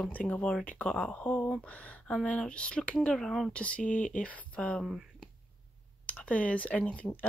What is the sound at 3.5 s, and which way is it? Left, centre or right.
Speech, centre.